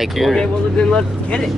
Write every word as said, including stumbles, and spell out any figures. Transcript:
Okay, well then let's get it.